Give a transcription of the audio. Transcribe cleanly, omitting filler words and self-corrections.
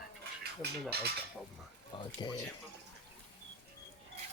Ok.